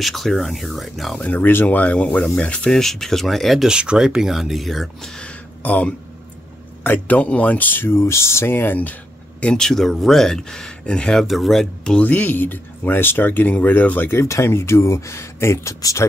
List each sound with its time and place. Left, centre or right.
0.0 s speech: centre
1.1 s speech: left; by 3.6 s centre
3.6 s speech: centre
5.6 s speech: left
9.4 s speech: centre
11.2 s speech: centre
12.0 s speech: left
14.2 s speech: left